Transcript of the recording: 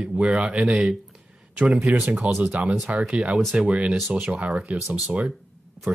We're in a, Jordan Peterson calls this dominance hierarchy. I would say we're in a social hierarchy of some sort, for